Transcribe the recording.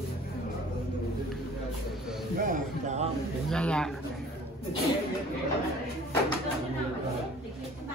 Dạ.